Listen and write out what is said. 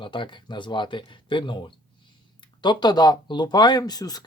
Так як назвати. Відповідно, ось. Тобто, да, лупаємо всю.